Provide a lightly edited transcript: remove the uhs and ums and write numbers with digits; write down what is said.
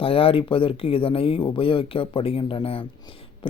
தயாரிப்பதற்கு இதனை உபயோகிக்கப்படுகின்றன.